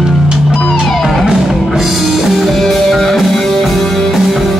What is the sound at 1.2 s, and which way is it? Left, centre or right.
Music, centre.